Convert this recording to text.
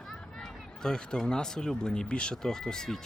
Той, хто в нас улюблені, більше того, хто в світі.